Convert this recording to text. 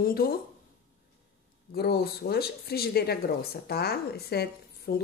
Fundo grosso, uma frigideira grossa, tá? Esse é fundo.